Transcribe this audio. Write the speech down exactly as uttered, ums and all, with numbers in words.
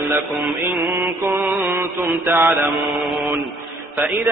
لكم إن كنتم تعلمون. فإذا.